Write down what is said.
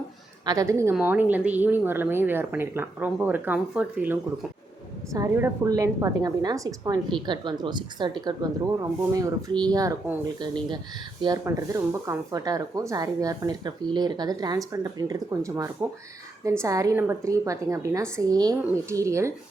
அதாவது நீங்கள் மார்னிங்லேருந்து ஈவினிங் வரலுமே வேர் பண்ணியிருக்கலாம். ரொம்ப ஒரு கம்ஃபர்ட் ஃபீலும் கொடுக்கும். சாரியோட ஃபுல் லென்த் பார்த்திங்க அப்படின்னா 6.3 கட் வந்துடும், 630 கட் வந்துடும். ரொம்பவுமே ஒரு ஃப்ரீயாக இருக்கும் உங்களுக்கு. நீங்கள் வியர் பண்ணுறது ரொம்ப கம்ஃபர்ட்டாக இருக்கும். சாரீ வியர் பண்ணியிருக்கிற ஃபீலே இருக்காது. டிரான்ஸ்பரண்ட் அப்படின்றது கொஞ்சமாக இருக்கும். தென் சாரீ நம்பர் 3 பார்த்திங்க அப்படின்னா சேம் மெட்டீரியல்.